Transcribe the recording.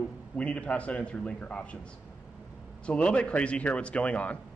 We need to pass that in through linker options. It's a little bit crazy here what's going on.